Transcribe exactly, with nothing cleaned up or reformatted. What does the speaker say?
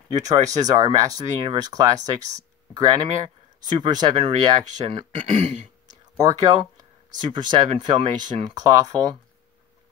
Your choices are Master of the Universe Classics Granamyr, Super seven Reaction Orko, Super seven Filmation Clawful,